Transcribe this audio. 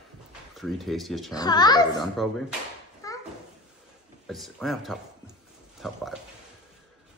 Three tastiest challenges I've ever done, probably. It's, well, top five.